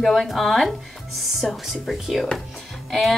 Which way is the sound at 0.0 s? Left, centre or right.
Centre.